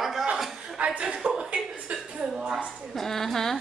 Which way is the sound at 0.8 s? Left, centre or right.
Right.